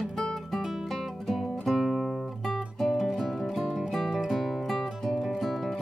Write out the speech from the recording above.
(no speech)